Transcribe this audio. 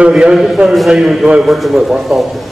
Cody, I was just wondering how you enjoy working with Mark Thompson.